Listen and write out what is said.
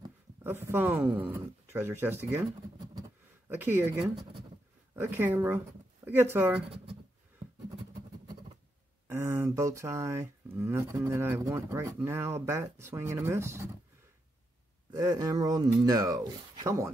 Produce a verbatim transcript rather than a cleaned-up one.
A phone. Treasure chest again. A key again. A camera. A guitar. And bow tie. Nothing that I want right now. A bat. Swing and a miss. That emerald. No. Come on.